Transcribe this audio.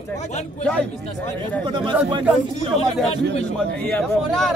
One question, Mr. Speaker. Mr. Speaker, nikukuja mada ya pili nimalizie.